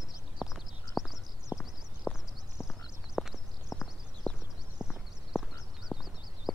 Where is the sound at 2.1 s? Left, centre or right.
Centre.